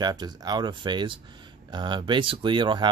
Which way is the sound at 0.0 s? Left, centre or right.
Centre.